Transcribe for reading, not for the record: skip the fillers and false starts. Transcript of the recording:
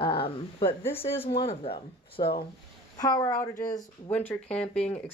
But this is one of them. So power outages, winter camping,